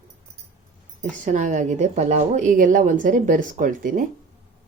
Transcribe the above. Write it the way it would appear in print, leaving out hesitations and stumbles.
ಎಷ್ಟು ಚೆನ್ನಾಗಾಗಿದೆ ಪಲಾವು. ಈಗೆಲ್ಲ ಒಂದ್ಸರಿ ಬೆರೆಸ್ಕೊಳ್ತೀನಿ.